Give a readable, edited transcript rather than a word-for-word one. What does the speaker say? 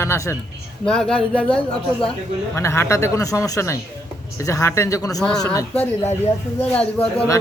আসেন? না, গাড়ি যাবেন অথবা। মানে হাঁটাতে কোনো সমস্যা নাই? এই যে হাঁটেন যে কোনো সমস্যা নাই? হাত পারি, গাড়ি আছে যে গাড়ি।